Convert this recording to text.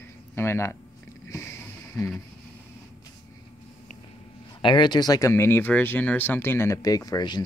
I might not. I heard there's like a mini version or something and a big version.